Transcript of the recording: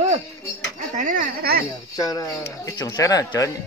Ib tsoom saib na, cov.